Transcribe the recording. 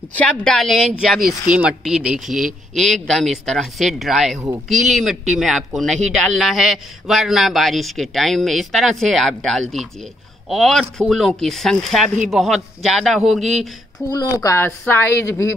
जब डालें जब इसकी मिट्टी देखिए एकदम इस तरह से ड्राई हो, गीली मिट्टी में आपको नहीं डालना है, वरना बारिश के टाइम में इस तरह से आप डाल दीजिए। और फूलों की संख्या भी बहुत ज़्यादा होगी, फूलों का साइज भी।